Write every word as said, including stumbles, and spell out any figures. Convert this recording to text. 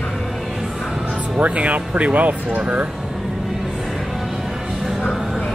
It's working out pretty well for her.